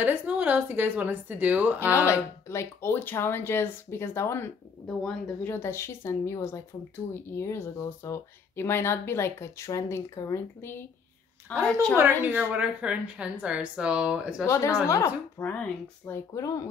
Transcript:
Let us know what else you guys want us to do. You know, like old challenges, because the video that she sent me was like from 2 years ago, so it might not be like a trending currently. I don't know what our current trends are, so especially well, there's a lot of pranks. Like we don't.